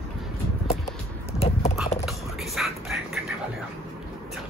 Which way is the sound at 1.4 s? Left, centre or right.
Left.